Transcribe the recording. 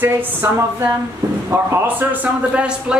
States, some of them are also some of the best places.